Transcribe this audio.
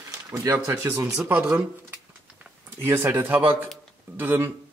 Und ihr habt halt hier so einen Zipper drin. Hier ist halt der Tabak drin.